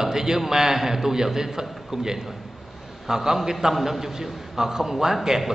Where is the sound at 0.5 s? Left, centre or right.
Centre.